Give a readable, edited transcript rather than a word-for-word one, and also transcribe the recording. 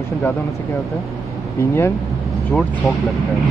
Motion ज़्यादा होने से क्या होता है, पिनियन जोड़ शॉक लगता है।